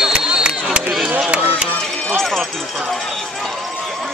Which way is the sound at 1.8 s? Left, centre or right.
Centre.